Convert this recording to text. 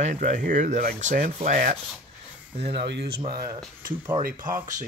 Right here that I can sand flat, and then I'll use my two-part epoxy.